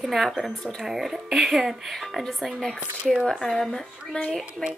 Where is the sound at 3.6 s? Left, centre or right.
Centre.